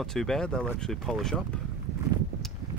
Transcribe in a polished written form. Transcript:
Not too bad, they'll actually polish up.